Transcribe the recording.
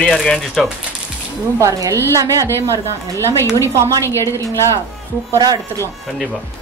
ரெடியா இருக்கு anti stock. இதுவும் பாருங்க, எல்லாமே அதே மாதிரி தான். எல்லாமே யூனிஃபார்மா நீங்க எடுக்கிறீங்களா, சூப்பரா எடுத்துக்கலாம். கண்டிப்பா.